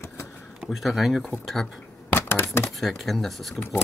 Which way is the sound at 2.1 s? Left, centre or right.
Left.